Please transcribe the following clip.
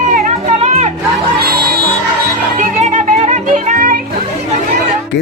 Andolon.